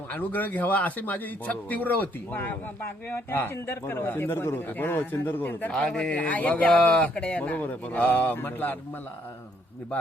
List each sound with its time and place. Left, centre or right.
0.1 s a man's voice: left
5.7 s speech: centre